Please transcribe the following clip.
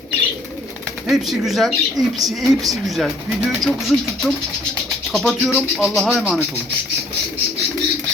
Hepsi güzel. Hepsi, hepsi güzel. Videoyu çok uzun tuttum. Kapatıyorum. Allah'a emanet olun.